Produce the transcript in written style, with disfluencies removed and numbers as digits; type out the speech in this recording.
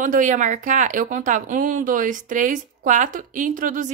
Quando eu ia marcar, eu contava 1, 2, 3, 4 e introduzia.